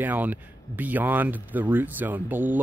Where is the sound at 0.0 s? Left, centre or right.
Centre.